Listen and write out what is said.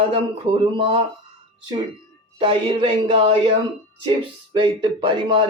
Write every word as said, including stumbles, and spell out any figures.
குருமா, சு தயிர் வெங்காயம், சிப்ஸ் வைத்து பரிமாறி.